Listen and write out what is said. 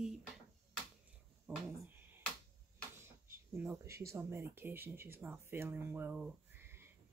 You know, 'cause she's on medication, she's not feeling well.